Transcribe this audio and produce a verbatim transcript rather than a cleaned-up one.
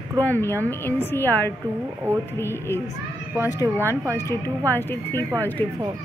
Chromium in C R two O three is positive one, positive two, positive three, positive four.